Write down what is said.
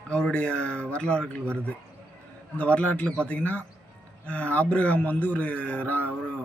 அவருடைய வரலாறுகள் வருது. இந்த வரலாற்றில் பார்த்திங்கன்னா ஆபிரகாம் வந்து ஒரு.